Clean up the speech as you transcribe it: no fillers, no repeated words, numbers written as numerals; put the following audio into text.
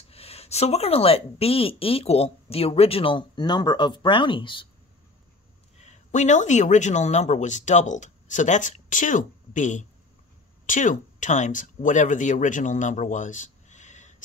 So we're going to let B equal the original number of brownies. We know the original number was doubled, so that's 2B. 2 times whatever the original number was.